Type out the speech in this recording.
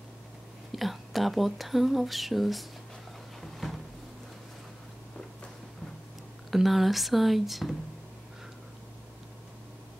Yeah, double tongue of shoes. Another side.